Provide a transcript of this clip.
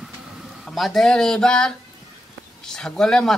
আমাদের এবার ছাগলে।